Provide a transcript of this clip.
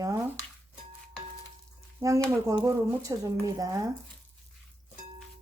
양념을 골고루 묻혀줍니다.